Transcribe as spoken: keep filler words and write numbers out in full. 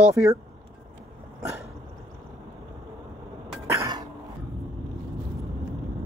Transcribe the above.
Off here.